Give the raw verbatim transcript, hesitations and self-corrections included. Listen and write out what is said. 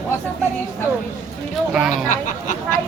ও।